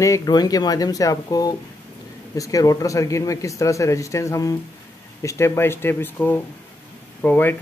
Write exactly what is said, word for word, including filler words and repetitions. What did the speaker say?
एक ड्राइंग के माध्यम से आपको इसके रोटर सर्किट में किस तरह से रेजिस्टेंस हम step by step इसको प्रोवाइड।